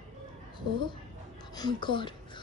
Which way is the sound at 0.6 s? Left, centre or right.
Centre.